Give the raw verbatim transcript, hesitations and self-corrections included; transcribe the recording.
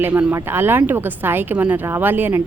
అనమాట. అలాంటి ఒక స్థాయికి మనం రావాలి అని అంటే.